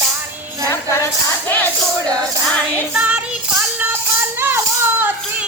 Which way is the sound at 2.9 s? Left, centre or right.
Centre.